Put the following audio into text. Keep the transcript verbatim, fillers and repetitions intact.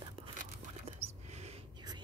That before, one of those U V.